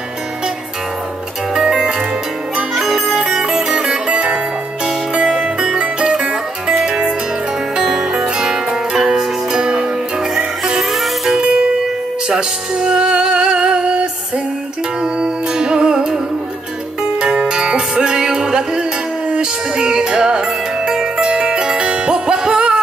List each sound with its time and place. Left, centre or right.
1.5 s music: centre
2.7 s music: centre
3.3 s music: centre
10.8 s music: centre
11.3 s music: right
15.5 s music: right
17.2 s music: right